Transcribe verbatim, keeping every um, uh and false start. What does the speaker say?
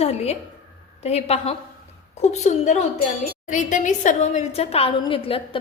झाली आहे. तर हे पहा, खूप सुंदर होते. आणि तर इथे मी सर्व मिरच्या काढून घेतल्यात. तर.